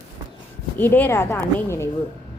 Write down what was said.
இடையறாத அன்னை நினைவு.